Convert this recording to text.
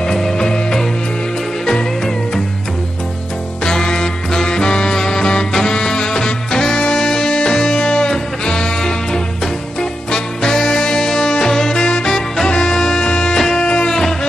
(no speech)